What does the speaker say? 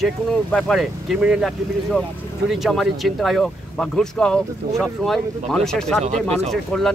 যে কোনো ব্যাপারে ক্রিমিনাল অ্যাক্টিভিটিস হোক, চুরি চামারি ছিনতাই হোক বা ঘুষ খাওয়া হোক, সবসময় মানুষের স্বার্থে, মানুষের কল্যাণ।